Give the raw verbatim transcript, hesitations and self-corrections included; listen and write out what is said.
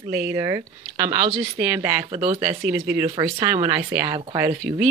Later. Um, I'll just stand back for those that seen this video the first time when I say I have quite a few.